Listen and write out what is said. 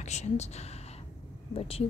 Actions, but you.